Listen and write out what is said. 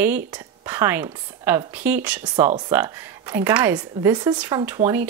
8 pints of peach salsa. And guys, this is from 20.